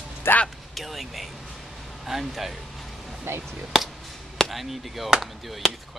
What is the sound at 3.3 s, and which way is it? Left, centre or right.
Speech, right.